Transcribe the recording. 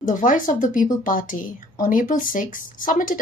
The Voice of the People Party on April 6 submitted